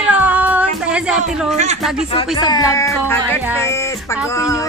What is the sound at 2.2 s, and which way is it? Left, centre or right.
Speech, centre.